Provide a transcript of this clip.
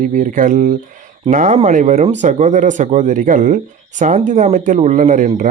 அறிவீர்கள். நாம் அனைவரும் சகோதர சகோதரிகள் சாந்திதாமத்தில் உள்ளனர்.